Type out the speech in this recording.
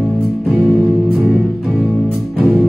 (no speech)